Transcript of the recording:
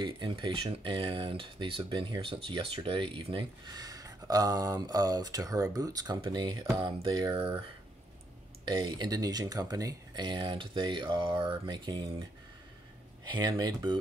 Impatient, and these have been here since yesterday evening, of Tahura Boots Company. They're a Indonesian company, and they are making handmade